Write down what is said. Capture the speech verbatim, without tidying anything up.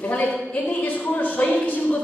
त्यसैले यदि यसको सही किसिमको।